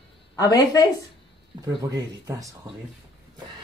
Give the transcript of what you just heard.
A veces. ¿Pero por qué gritas, joder?